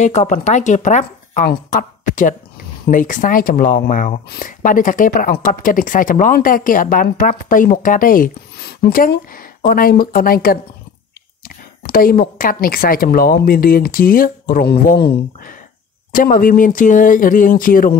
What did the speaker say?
ក៏ប៉ុន្តែគេប្រាប់អង្កត់ផ្ចិតនៃខ្សែចម្លងមក។ បាទ ដូចថាគេប្រាប់អង្កត់ផ្ចិតនៃខ្សែចម្លង តែគេអត់បានប្រាប់ផ្ទៃមុខកាត់ទេ។ អញ្ចឹងអូនឯងគិត ផ្ទៃមុខកាត់នៃខ្សែចម្លងមានរាងជារង្វង់ អញ្ចឹងបើវាមានជារាងជារង្